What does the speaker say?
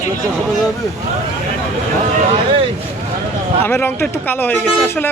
আমের রংটা একটু কালো হয়ে গেছে আসলে।